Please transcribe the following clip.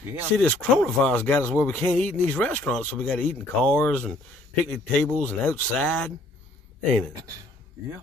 Yeah. See, this coronavirus got us where we can't eat in these restaurants, so we got to eat in cars and picnic tables and outside, ain't it? Yeah.